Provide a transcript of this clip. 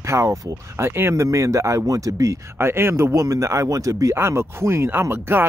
Powerful. I am the man that I want to be. I am the woman that I want to be. I'm a queen. I'm a god.